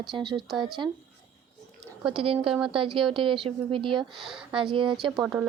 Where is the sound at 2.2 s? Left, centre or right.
Right.